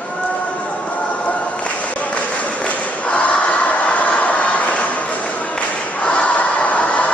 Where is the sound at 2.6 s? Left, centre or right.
Left.